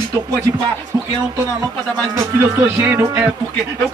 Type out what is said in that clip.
Então pode pá, porque eu não tô na lâmpada, mas meu filho eu sou gênio. É porque eu.